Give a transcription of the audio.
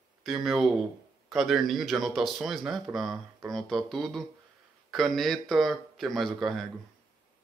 Tenho meu caderninho de anotações, né, pra anotar tudo. Caneta, o que mais eu carrego?